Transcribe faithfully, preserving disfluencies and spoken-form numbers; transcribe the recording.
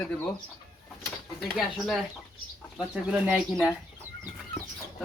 দেবো, এটা কি আসলে বাচ্চাগুলো নেয় কিনা।